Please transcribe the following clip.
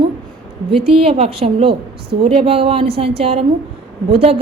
ద్వితీయ పక్షంలో సూర్యభగవాని సంచారము, బుధ.